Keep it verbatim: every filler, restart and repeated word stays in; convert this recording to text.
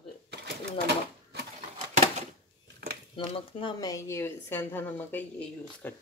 नमक नमक ना मैं ये सेंधा नमक है, ये यूज़ करती।